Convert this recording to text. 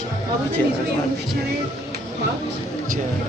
অবশ্যই এই অনুষ্ঠানের।